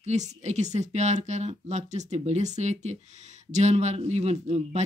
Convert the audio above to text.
أکِس سۭتۍ پیار کران، لۄکٹِس تہِ بٔڑِس سۭتۍ تہِ، جانوَر یِمَن۔